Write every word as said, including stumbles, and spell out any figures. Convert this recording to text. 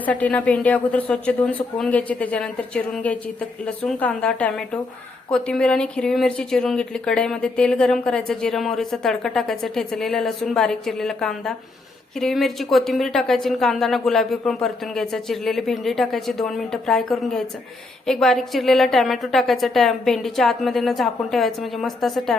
साठी ना भेंडी अगोदर स्वच्छ धुवून सुकवून घ्यायची, त्याच्यानंतर चिरून घ्यायची. तर लसूण, कांदा, टॅमॅटो, कोथिंबीर आणि हिरवी मिरची चिरून घेतली. कढईमध्ये तेल गरम करायचं, जिरं मोहरीचा तडका टाकायचा, ठेचलेला लसूण, बारीक चिरलेला कांदा, हिरवी मिरची, कोथिंबीर टाकायची आणि कांदा ना गुलाबी पण परतून घ्यायचा. चिरलेली भेंडी टाकायची, दोन मिनटं फ्राय करून घ्यायचं. एक बारीक चिरलेला टॅमॅटो टाकायचा. टॅ भेंडीच्या आतमध्ये ना झाकून ठेवायचं, म्हणजे मस्त असं टॅ.